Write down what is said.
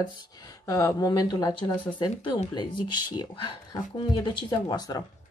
Momentul acela să se întâmple, zic și eu. Acum e decizia voastră.